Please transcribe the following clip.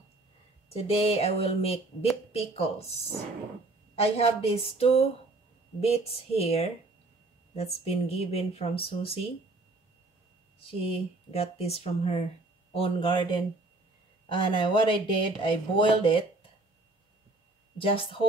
Today I will make beet pickles. I have these two beets here that's been given from Susie. She got this from her own garden. And what I did, I boiled it just whole.